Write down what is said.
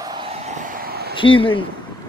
Human.